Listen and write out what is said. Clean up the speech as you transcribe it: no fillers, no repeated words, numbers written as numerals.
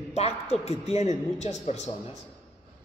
Impacto que tienen muchas personas.